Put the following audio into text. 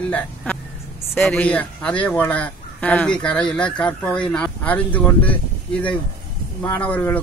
இல்லை. சரி. அதே போல கல்வி கரையில கற்பவை நான் அறிந்து கொண்டு இதை மாணவர்களுக்கு.